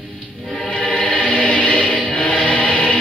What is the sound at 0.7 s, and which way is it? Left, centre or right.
Chant, left.